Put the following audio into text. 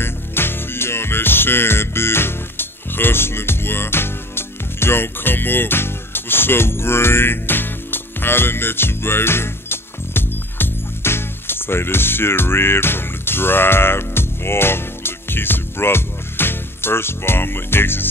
See you on that shine deal. Hustling, boy. You gon' come up. What's up, Green? Hollin' at you, baby. Say this shit red from the drive, walk, Lil Keisha brother. First of all, I'ma exit.